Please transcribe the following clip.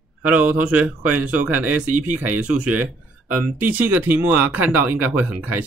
Hello，同学，欢迎收看 ASEP 凯爷数学。第七个题目啊，看到应该会很开心。